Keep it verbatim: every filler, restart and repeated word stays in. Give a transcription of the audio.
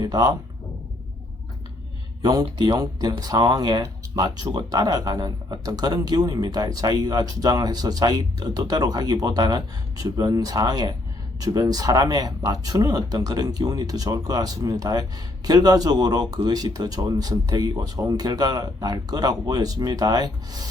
용띠, 용띠는 상황에 맞추고 따라가는 어떤 그런 기운입니다. 자기가 주장을 해서 자기 뜻대로 가기보다는 주변 상황에, 주변 사람에 맞추는 어떤 그런 기운이 더 좋을 것 같습니다. 결과적으로 그것이 더 좋은 선택이고 좋은 결과가 날 거라고 보여집니다.